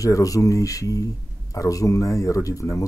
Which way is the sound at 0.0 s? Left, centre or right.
Left.